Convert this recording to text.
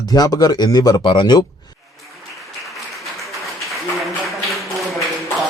അധ്യാപകർ എന്നിവർ പറഞ്ഞു. ഈ 85 സ്കൂളുകളിൽ.